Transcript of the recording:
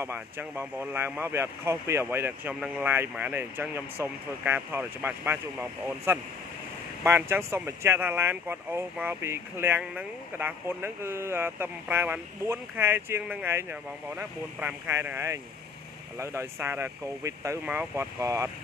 បាទអញ្ចឹងបងប្អូនឡើងមកវាអត់ខុសពីអ្វីដែលខ្ញុំនឹង live ហ្មងទេអញ្ចឹងខ្ញុំសូមធ្វើការថតឲ្យច្បាស់ច្បាស់ជូនបងប្អូនសិនបាទអញ្ចឹងសូមបញ្ជាក់ថាឡានគាត់អូសមកពីឃ្លាំងហ្នឹងក្រដាសពន្ធហ្នឹងគឺតែប្រើបាន4ខែជាងហ្នឹងឯងបងប្អូនណា4 5ខែហ្នឹងឯងឥឡូវដោយសារតែកូវីដទៅមកគាត់ក៏អត់។